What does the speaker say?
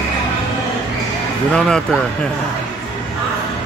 Get on up there.